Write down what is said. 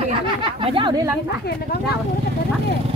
Mà giao đi lăng.